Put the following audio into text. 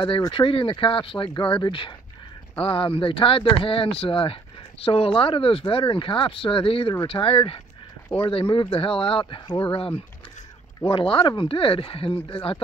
They were treating the cops like garbage. They tied their hands. So a lot of those veteran cops, they either retired or they moved the hell out, or what a lot of them did, and I